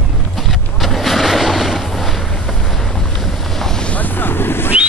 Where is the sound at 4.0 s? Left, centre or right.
Left.